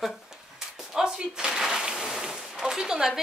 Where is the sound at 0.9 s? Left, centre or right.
Centre.